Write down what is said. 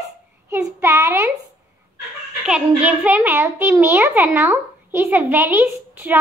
His parents can give him healthy meals and now he's a very strong.